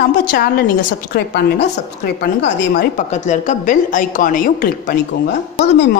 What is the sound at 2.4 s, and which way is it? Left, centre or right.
A woman's voice, left.